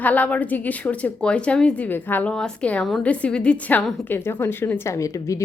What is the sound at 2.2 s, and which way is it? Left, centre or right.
A woman's voice, centre.